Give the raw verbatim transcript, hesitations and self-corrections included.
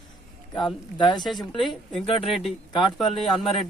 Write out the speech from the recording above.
దయచేసి వెంకటరెడ్డి, కాట్పల్లి హనుమారెడ్డి.